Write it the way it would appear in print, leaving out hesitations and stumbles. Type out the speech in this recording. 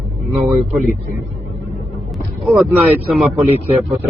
Нової поліції. От навіть сама поліція.